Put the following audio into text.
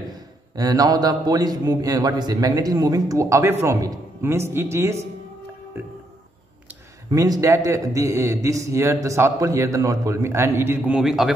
Now the pole is moving, what we say, magnet is moving to away from it, means it is, means that this here the south pole, here the north pole, and it is moving away.